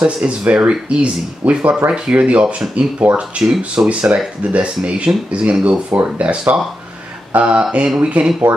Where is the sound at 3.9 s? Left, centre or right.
Right.